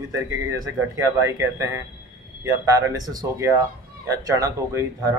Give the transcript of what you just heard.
भी तरीके के, जैसे गठिया बाई कहते हैं, या पैरालिसिस हो गया, या चणक हो गई, धरण।